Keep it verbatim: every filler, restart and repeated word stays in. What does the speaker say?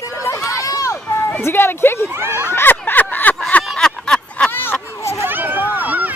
You gotta kick it.